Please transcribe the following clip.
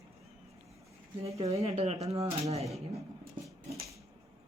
ഇതിന് ട്യൂയിനിട്ട് കെട്ടുന്നത് നല്ലതായിരിക്കും.